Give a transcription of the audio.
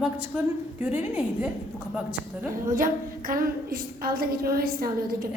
Kapakçıkların görevi neydi bu kapakçıkların? Hocam kanın üst alta geçmemesi sağlıyordu hocam.